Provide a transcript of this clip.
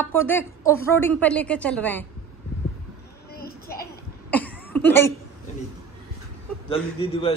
आपको देख off roading पे लेके चल रहे हैं। नहीं। जल्दी दीदी को।